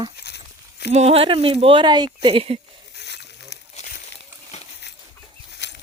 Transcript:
मोहर मी बोर ऐकते.